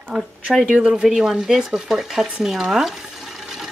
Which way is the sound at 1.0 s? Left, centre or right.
Centre.